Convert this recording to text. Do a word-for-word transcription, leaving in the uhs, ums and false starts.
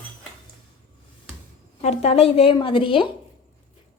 அடுத்தால இதே மாதிரியே.